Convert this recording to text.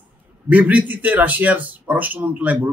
বিবৃতিতে রাশিয়ার পররাষ্ট্র মন্ত্রণালয়।